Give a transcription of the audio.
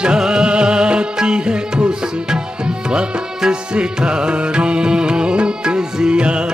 जाती है उस वक्त सितारों के ज़िया।